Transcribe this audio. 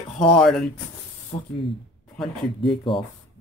Hard and fucking punch your dick off.